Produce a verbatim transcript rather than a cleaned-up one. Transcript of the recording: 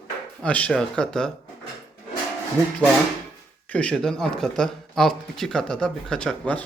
Aşağı kata, mutfağa, köşeden alt kata, alt iki kata da bir kaçak var.